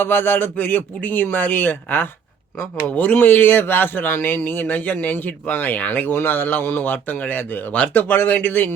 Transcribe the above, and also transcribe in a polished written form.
பார்த்தாலும் பெரிய புடுங்கி மாதிரி ஒருமையிலேயே பேசுகிறானே நீங்கள் நினச்சிட்டு பாங்க. எனக்கு ஒன்றும் அதெல்லாம் ஒன்றும் வருத்தம் கிடையாது. வருத்தப்பட வேண்டியது.